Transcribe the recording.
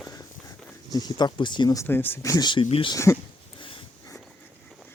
Їх і так постійно стає все більше і більше.